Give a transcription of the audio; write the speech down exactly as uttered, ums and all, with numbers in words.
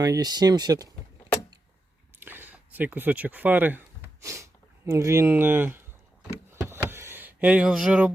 Е сімдесят. Цей кусочок фари. Він. е, Я його вже робив.